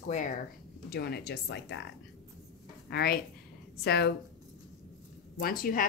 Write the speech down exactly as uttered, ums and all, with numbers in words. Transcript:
Square, doing it just like that. All right, so once you have